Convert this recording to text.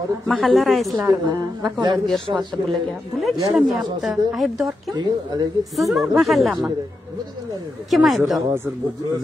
Mahalla raislarini vakolat berishyapti bularga. Bular ishlamayapti. Aybdor kim? Sizmi, mahallami? Kim aybdor? Hozir bu.